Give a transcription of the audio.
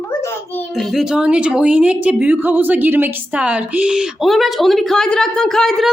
Evet anneciğim, o inek de büyük havuza girmek ister. Onur Miraç, onu bir kaydıraktan kaydıralım.